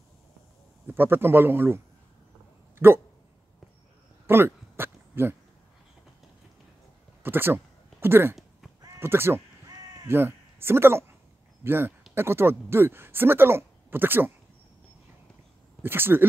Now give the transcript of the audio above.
Et pas perdre ton ballon en l'eau. Go. Prends-le. Bien. Protection. Coup de rein. Protection. Bien. C'est mes talons. Bien. Un contre deux. C'est mes talons. Protection. Et fixe-le.